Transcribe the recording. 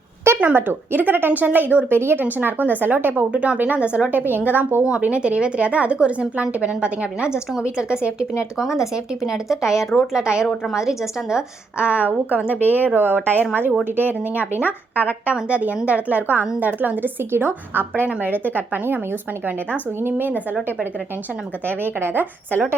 Tip number 2, இருக்கிற டென்ஷனில் இது ஒரு பெரிய டென்ஷனாக இருக்கும். இந்த செல்லோ டேப்பை விட்டுட்டோம் அப்படின்னா அந்த செல்லோ டேப் எங்கே தான் போகும் அப்படின்னு தெரியவே தெரியாது. அதுக்கு ஒரு சிம்பிளான டிப் என்னன்னு பார்த்தீங்க அப்படின்னா, ஜஸ்ட் உங்கள் வீட்டில் இருக்க சேஃப்டி பின் எடுத்துக்கோங்க. அந்த சேஃப்டி பின் எடுத்து ரோட்டில் டயர் ஓட்டுற மாதிரி ஜஸ்ட் அந்த ஊக்கை வந்து அப்படியே டயர் மாதிரி ஓட்டிகிட்டே இருந்தீங்க அப்படின்னா கரெக்டாக வந்து அது எந்த இடத்துல இருக்கோ அந்த இடத்துல வந்துட்டு சிக்கிடும். அப்படியே நம்ம எடுத்து கட் பண்ணி நம்ம யூஸ் பண்ணிக்க வேண்டியதான். ஸோ இனிமேல் இந்த செல்லோ டேப் எடுக்கிற டென்ஷன் நமக்கு தேவையே கிடையாது. Cello tape.